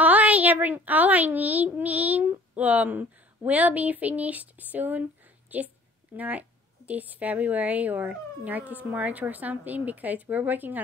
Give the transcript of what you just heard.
All I Need meme will be finished soon. Just not this February or not this March or something, because we're working on